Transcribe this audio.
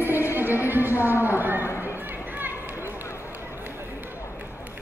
Встречу победу одержала.